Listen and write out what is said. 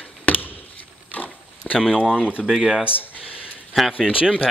Coming along with a big ass half-inch impact.